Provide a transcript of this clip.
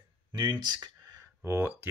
90, wo die